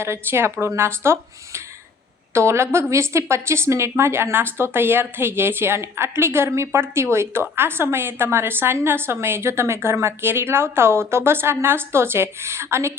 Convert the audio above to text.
જ છે આપણો નાસ્તો. તો લગભગ 20થી 25 મિનિટમાં જ આ નાસ્તો તૈયાર થઈ જાય છે. અને આટલી ગરમી પડતી હોય તો આ સમયે તમારે સાંજના સમયે જો તમે ઘરમાં કેરી લાવતા હો તો બસ આ નાસ્તો છે. અને